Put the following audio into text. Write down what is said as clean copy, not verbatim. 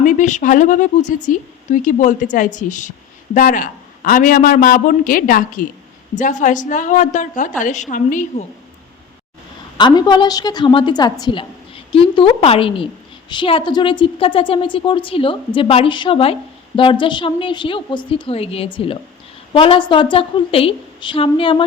আমি বেশ ভালোভাবে বুঝেছি তুই কি বলতে চাইছিস। দাঁড়া, আমি আমার মা বোনকে ডাকি, যা ফয়সলা হওয়ার দরকার তাদের সামনেই হোক। আমি পলাশকে থামাতে চাচ্ছিলাম, কিন্তু পারিনি। সে এত জোরে চিৎকার চেঁচামেচি করছিল যে বাড়ির সবাই দরজার সামনে এসে উপস্থিত হয়ে গিয়েছিল। পলাশ দরজা খুলতেই সামনে আমার।